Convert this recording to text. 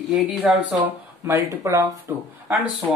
8 is also multiple of 2, and so